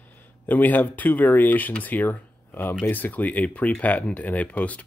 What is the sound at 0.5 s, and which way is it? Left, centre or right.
Speech, left.